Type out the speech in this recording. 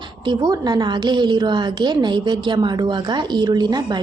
ನೀವು ನಾನು ಆಗಲೇ ಹೇಳಿರೋ ಹಾಗೆ ನೈವೇದ್ಯ ಮಾಡುವಾಗ ಈರುಳ್ಳಿನ.